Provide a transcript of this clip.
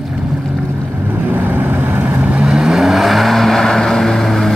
(no speech)